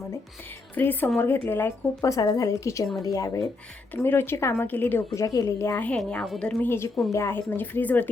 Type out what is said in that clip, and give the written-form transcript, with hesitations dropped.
Fridge समोर घेतलेला आहे. खूप पसारा झालेला किचनमध्ये यावेळेत. तर मी रोजची कामं केली, देवपूजा केलेली आहे आणि अगोदर मी हे जी कुंड्या आहेत म्हणजे फ्रीजवरती.